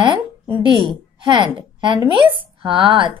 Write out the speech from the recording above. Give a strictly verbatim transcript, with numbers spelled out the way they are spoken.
N D, hand. Hand means हाथ।